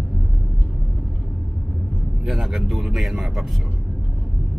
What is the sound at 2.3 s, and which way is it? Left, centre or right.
Speech, centre.